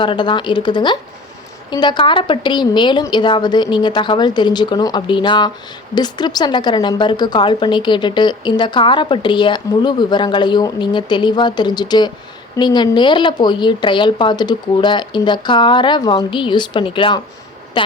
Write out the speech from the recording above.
தான் இருக்குதுங்க. இந்த காரை பற்றி மேலும் ஏதாவது நீங்கள் தகவல் தெரிஞ்சுக்கணும் அப்படின்னா டிஸ்கிரிப்ஷனில் இருக்கிற நம்பருக்கு கால் பண்ணி கேட்டுட்டு இந்த காரை பற்றிய முழு விவரங்களையும் நீங்கள் தெளிவாக தெரிஞ்சுட்டு நீங்கள் நேரில் போய் ட்ரையல் பார்த்துட்டு கூட இந்த காரை வாங்கி யூஸ் பண்ணிக்கலாம்.